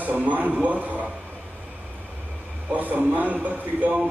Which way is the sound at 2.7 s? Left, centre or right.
Right.